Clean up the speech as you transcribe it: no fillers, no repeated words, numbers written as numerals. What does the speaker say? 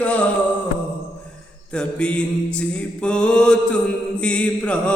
తపించిపోతుంది.